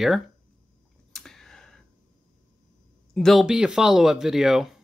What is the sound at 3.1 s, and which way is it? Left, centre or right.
Speech, centre.